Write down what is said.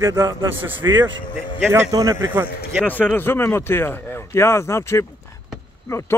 Da se sviješ, ja to ne prihvatam. Da se razumemo ti ja. Ja, znači, to.